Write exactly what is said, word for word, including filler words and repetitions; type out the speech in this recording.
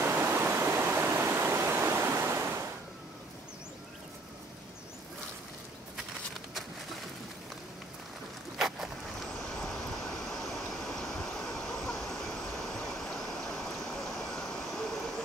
(no speech)